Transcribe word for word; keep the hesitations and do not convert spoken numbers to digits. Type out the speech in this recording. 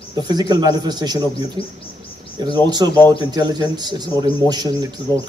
The physical manifestation of beauty. It is also about intelligence, it's about emotion, it's about